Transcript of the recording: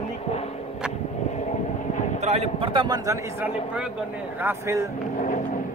तर अहिले वर्तमान झन् इजरायलले प्रयोग गर्ने राफेल।